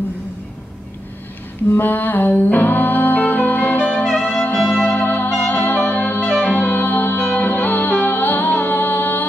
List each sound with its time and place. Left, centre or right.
1.8 s music: left
6.3 s music: left
6.6 s music: left